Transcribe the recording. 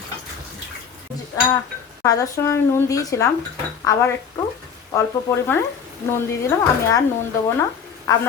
ভাজার সময় আমি নুন দিয়েছিলাম, আবার একটু অল্প পরিমাণে নুন দিয়ে দিলাম। আমি আর নুন দেবো না। আপনার।